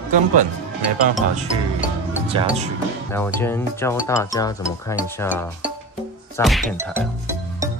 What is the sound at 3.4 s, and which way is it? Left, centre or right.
Speech, centre.